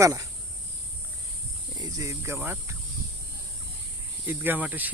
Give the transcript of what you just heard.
না, এই যে ঈদগাহ মাঠ, ঈদগাহ মাঠের।